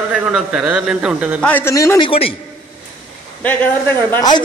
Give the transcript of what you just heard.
ತಗೊಂಡು ಹೋಗ್ತಾರೆ, ಅದರಲ್ಲಿ ಎಂತ ಉಂಟು? ಆಯ್ತು, ನೀವು ನನಗೆ ಕೊಡಿ. ಬೇಕಾದ್ರೆ ತಗೊಂಡು. ಆಯ್ತು.